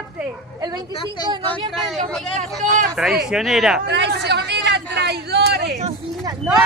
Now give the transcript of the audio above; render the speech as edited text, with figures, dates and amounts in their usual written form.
El 25 de noviembre del 2014. Traicionera. Traicionera, traidores. No.